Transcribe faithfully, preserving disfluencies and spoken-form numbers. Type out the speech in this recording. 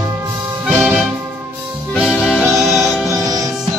Trago essa.